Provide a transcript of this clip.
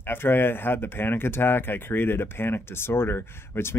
After I had the panic attack, I created a panic disorder, which